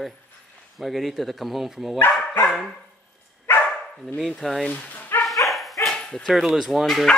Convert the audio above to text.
Margarita to come home from Ahuachapán. In the meantime, the turtle is wandering